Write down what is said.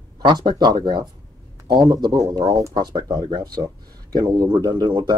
Prospect autograph on the board. They're all prospect autographs, so getting a little redundant with that.